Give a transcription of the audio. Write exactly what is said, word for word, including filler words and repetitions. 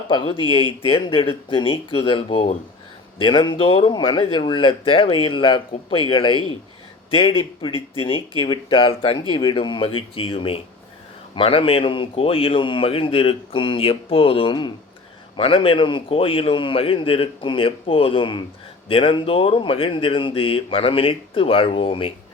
பகுதியை தேர்ந்தெடுத்து நீக்குதல் போல் தினந்தோறும் மனதில் உள்ள தேவையில்லா குப்பைகளை தேடிப்பிடித்து நீக்கிவிட்டால் தங்கிவிடும் மகிழ்ச்சியுமே. மனமெனும் கோயிலும் மகிழ்ந்திருக்கும் எப்போதும், மனமெனும் கோயிலும் மகிழ்ந்திருக்கும் எப்போதும், தினந்தோறும் மகிழ்ந்திருந்து மனமினித்து வாழ்வோமே.